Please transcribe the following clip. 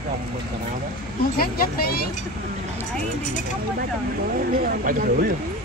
Sáng giấc đi. 350.